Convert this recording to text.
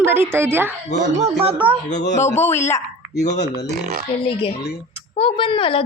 ಬರೀತಾ ಇದ್ಯಾ? ಬೌ ಬೌ ಇಲ್ಲ. ಈಗ ಹೋಗಲ್ವಾ ಅಲ್ಲಿಗೆ? ಎಲ್ಲಿಗೆ? ಅಲ್ಲಿಗೆ. ಹೋಗಿ ಬಂದ್ವಲ್ಲ.